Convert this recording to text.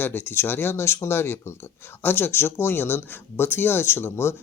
Ticari anlaşmalar yapıldı. Ancak Japonya'nın batıya açılımı.